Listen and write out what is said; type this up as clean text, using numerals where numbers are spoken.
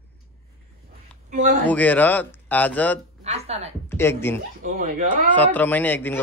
पुगेर आज एक दिन, 17 महिना एक दिनको।